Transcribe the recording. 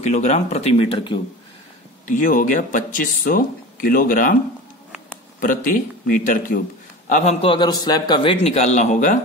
Kilogram प्रति metre cube. तो ये हो गया 2500 किलोग्राम प्रति मीटर क्यूब। अब हमको अगर उस स्लैब का वेट निकालना होगा।